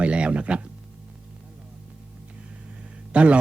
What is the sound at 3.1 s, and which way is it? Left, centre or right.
Speech, centre.